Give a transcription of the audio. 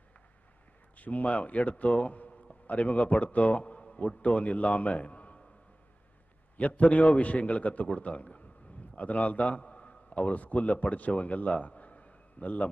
சும்மா எடுத்தோ அறிமுகப்படுத்தோ விட்டோன்னு இல்லாமல் எத்தனையோ விஷயங்கள் கற்றுக் கொடுத்தாங்க. அதனால்தான் அவர் ஸ்கூலில் படித்தவங்க எல்லாம் நல்ல.